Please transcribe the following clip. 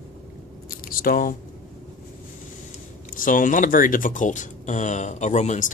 Install. So not a very difficult Aroma install.